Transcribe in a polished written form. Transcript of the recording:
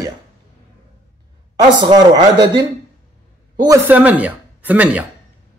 أصغر عدد هو 8، 8.